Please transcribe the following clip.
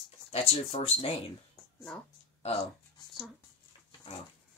That's your first name. No. Oh. It's not. Oh.